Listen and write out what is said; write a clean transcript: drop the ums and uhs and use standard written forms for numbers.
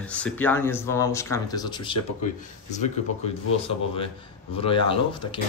Sypialnię z dwoma łóżkami, to jest oczywiście pokój, zwykły pokój dwuosobowy w Royalu, w takim